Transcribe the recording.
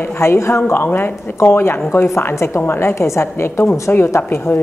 喺香港咧，個人去繁殖動物咧，其實亦都唔需要特別去。